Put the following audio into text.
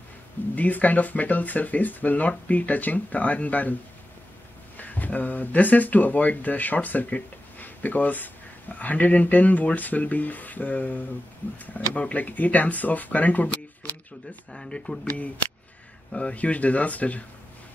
These kind of metal surface will not be touching the iron barrel. This is to avoid the short circuit, because 110 volts will be about like 8 amps of current would be flowing through this, and it would be a huge disaster.